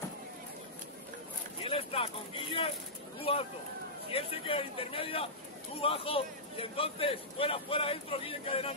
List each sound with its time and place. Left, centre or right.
1.6 s speech: left